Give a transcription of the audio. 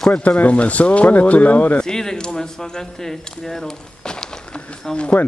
Cuéntame, ¿Comenzó, ¿cuál es tu labor? Sí, desde que comenzó acá este criadero empezamos.